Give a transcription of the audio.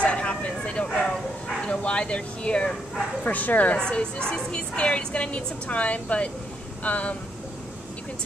That happens. They don't know, why they're here. For sure. So he's scared. He's going to need some time, but you can